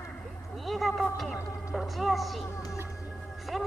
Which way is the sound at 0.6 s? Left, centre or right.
Centre.